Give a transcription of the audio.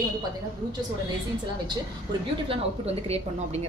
வந்து பார்த்தீங்கன்னா ப்ரூச்சஸோட ரெசின்ஸ் எல்லாம் வச்சு ஒரு பியூட்டிஃபுல்லான அவுட்புட் வந்து கிரியேட் பண்ணோம் அப்படிங்கிற.